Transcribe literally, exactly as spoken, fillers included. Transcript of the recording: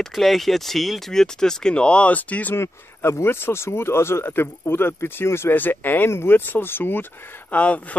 Gleich erzählt wird, dass genau aus diesem Wurzelsud, also oder beziehungsweise ein Wurzelsud äh,